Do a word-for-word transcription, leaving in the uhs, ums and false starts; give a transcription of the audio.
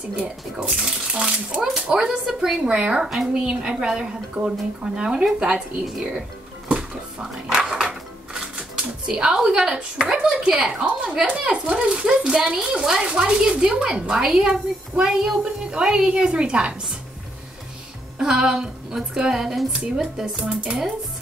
To get the golden acorn or, or the supreme rare. I mean, I'd rather have the golden acorn. I wonder if that's easier to find. Let's see. Oh, we got a triplicate. Oh my goodness. What is this, Benny? What, what are you doing? Why are you have, why are you opening? Why are you here three times? Um, let's go ahead and see what this one is.